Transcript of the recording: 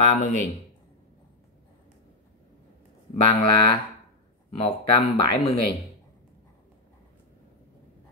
30.000 bằng là 170.000.